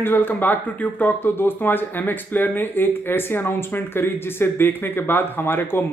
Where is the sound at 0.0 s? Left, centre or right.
Left.